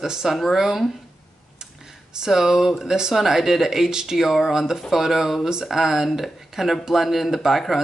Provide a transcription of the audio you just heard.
The sunroom. So this one I did HDR on the photos and kind of blended in the background.